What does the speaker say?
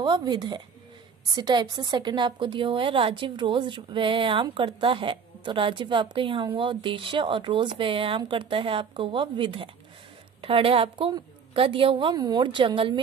हुआ विध है। इसी टाइप से सेकंड आपको दिया हुआ है राजीव रोज व्यायाम करता है, तो राजीव आपका यहाँ हुआ उद्देश्य और रोज व्यायाम करता है आपका हुआ विध है। थर्ड है आपको का दिया हुआ मोर जंगल में।